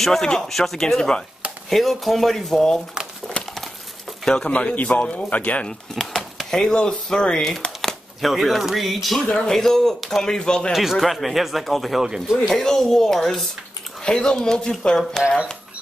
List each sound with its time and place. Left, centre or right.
0.0 s speech: centre
1.7 s speech: centre
4.3 s speech: left
5.9 s speech: centre
8.2 s speech: centre
10.7 s speech: centre
12.0 s speech: centre
12.4 s speech: centre